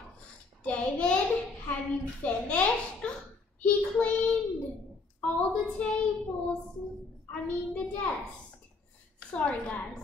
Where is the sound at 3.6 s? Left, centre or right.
Centre.